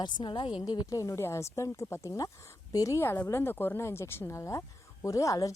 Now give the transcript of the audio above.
பர்சனலாக எங்கள் வீட்டில் என்னுடைய ஹஸ்பண்ட்க்கு பார்த்திங்கன்னா பெரிய அளவில் இந்த கொரோனா இன்ஜெக்ஷனால் ஒரு அலர்ஜி.